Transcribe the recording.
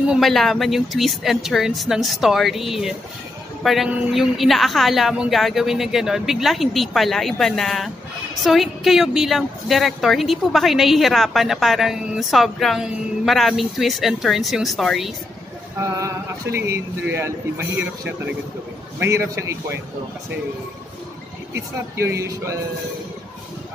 Mo malaman yung twist and turns ng story. Parang yung inaakala mong gagawin na gano'n, bigla hindi pala, iba na. So, kayo bilang director, hindi po ba kayo nahihirapan na parang sobrang maraming twists and turns yung stories? Actually, in reality, mahirap siya talaga gawin. Mahirap siyang ikwento kasi it's not your usual.